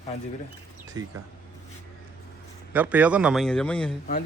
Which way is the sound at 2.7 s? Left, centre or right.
Centre.